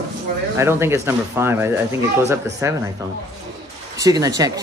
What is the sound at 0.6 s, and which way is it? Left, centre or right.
Speech, centre.